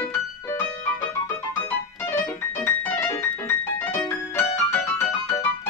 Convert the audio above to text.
(no speech)